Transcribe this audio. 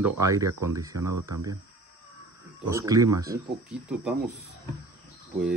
Aire acondicionado también. Los climas. Un poquito estamos, pues.